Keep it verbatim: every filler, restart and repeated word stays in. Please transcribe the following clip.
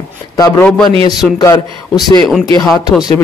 तब रोबन ये सुनकर उसे उनके हाथों से।